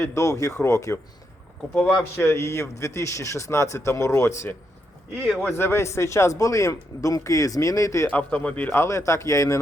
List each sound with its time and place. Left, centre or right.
0.0 s speech: left
2.1 s speech: left
5.1 s speech: centre
5.5 s speech: left
8.0 s speech: centre
8.7 s speech: left